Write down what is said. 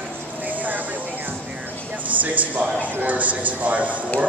They do everything out there. 654, 654.